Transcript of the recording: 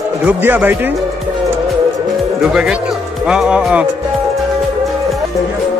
ধূপ দিয়া ভাইটি, 2 পেকেট। অঁ।